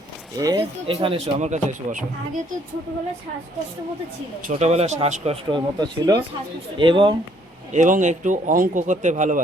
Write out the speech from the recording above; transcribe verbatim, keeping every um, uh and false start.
এ এখানে এসো, আমার কাছে এসে বসো। আগে তো ছোটবেলায় শ্বাসকষ্ট মতো ছিল। ছোটবেলায় শ্বাসকষ্টের মতো ছিল এবং এবং একটু অঙ্ক করতে ভালোবাসে।